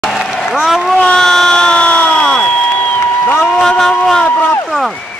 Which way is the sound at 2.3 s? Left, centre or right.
Centre.